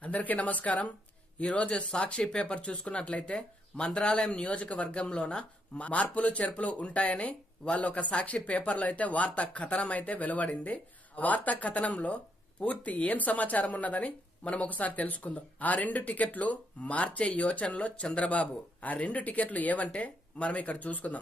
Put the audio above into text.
అందరికీ నమస్కారం. ఈరోజు సాక్షి పేపర్ చూసుకున్నట్లయితే మంత్రాలయం నియోజకవర్గంలోన మార్పులు చేర్పులు ఉంటాయని వాళ్ళు ఒక సాక్షి పేపర్లో అయితే వార్తా కథనం అయితే వెలువడింది. ఆ వార్తా కథనంలో పూర్తి ఏం సమాచారం ఉన్నదని మనం ఒకసారి తెలుసుకుందాం. ఆ రెండు టికెట్లు మార్చే యోచనలో చంద్రబాబు. ఆ రెండు టికెట్లు ఏవంటే మనం ఇక్కడ చూసుకుందాం.